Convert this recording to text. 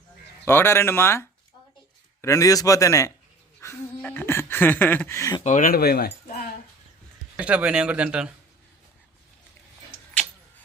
ఒకటా రెండు మా? రెండు తీసిపోతేనే. ఒకటంటే పోయి మా. ఎక్స్ట్రా పోయి నేను కూడా తింటాను.